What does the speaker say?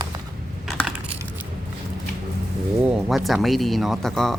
โอ้ว่าจะไม่ดีเนาะแต่ก็